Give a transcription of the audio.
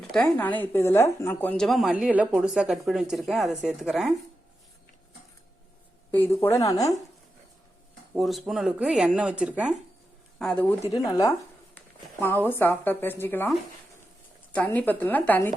நான் இப்போ இதில் நான் கொஞ்சமாக மல்லி எல்லாம் பொடுசாக கட் பண்ணி வச்சுருக்கேன், அதை சேர்த்துக்கிறேன். இப்போ இது கூட நான் ஒரு ஸ்பூன் அளவுக்கு எண்ணெய் வச்சுருக்கேன். அதை ஊற்றிட்டு நல்லா மாவு சாஃப்டாக பிசைஞ்சிக்கலாம். தண்ணி பத்தலைன்னா தண்ணி.